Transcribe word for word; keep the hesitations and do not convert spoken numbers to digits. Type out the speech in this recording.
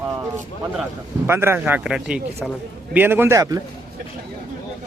पंधरा अकरा. पंधरा अकरा. ठीक आहे, चालेल. बियाणं कोणतं आहे आपलं?